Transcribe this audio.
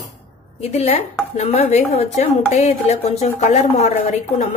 இதில் நம்ம வேக வச்ச முட்டையை இதில் கொஞ்சம் கலர் மாறுற வரைக்கும் நம்ம